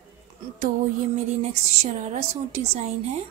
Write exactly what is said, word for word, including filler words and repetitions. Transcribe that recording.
तो ये मेरी next sharara suit design है।